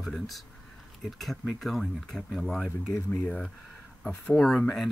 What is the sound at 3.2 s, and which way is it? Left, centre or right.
Speech, centre.